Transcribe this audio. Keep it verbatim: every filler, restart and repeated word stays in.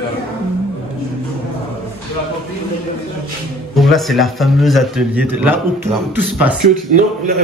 Donc là, c'est la fameuse atelier, de- là où tout, tout se passe. Que, non, là,